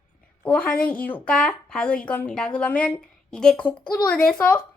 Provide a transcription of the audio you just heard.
하는 이유가 바로 이겁니다. 그러면 이게 거꾸로 돼서.